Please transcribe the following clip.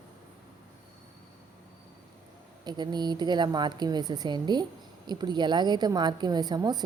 ఇక నీట్గా ఇలా మార్కింగ్ వేసేసేయండి. ఇప్పుడు ఎలాగైతే మార్కింగ్ వేసామో